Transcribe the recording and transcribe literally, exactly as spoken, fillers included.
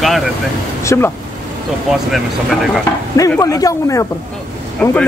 कहाँ रहते हैं? शिमला। तो पहुँचने में समय लगेगा। नहीं, उनको लेके आऊँगा मैं यहाँ पर, उनको।